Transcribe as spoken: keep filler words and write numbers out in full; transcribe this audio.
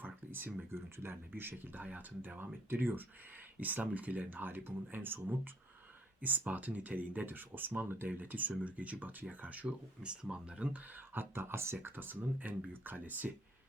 Farklı isim ve görüntülerle bir şekilde hayatını devam ettiriyor. İslam ülkelerinin hali bunun en somut ispatı niteliğindedir. Osmanlı Devleti sömürgeci Batı'ya karşı Müslümanların, hatta Asya kıtasının en büyük kalesi.